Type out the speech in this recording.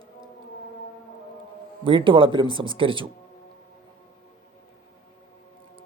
വീട്ടുവളപ്പിലും സംസ്കരിച്ചു.